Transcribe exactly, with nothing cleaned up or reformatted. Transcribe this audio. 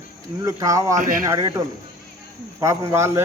ఇండ్లు కావాలి అని అడిగేటోళ్ళు. పాపం వాళ్ళు.